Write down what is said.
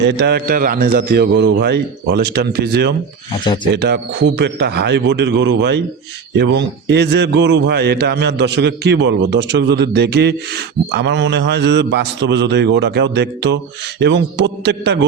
এটা একটা রানী জাতীয় গরু ভাই, হলস্টাইন ফ্রিজিয়ান। আচ্ছা আচ্ছা। এটা খুব একটা হাই বডির গরু ভাই। এবং এ যে গরু ভাই, এটা আমি আর দর্শকের কি বলবো, দর্শক যদি দেখি আমার মনে হয় যে বাস্তবে যদি এই গরুটাকেও দেখতো, এবং প্রত্যেকটা।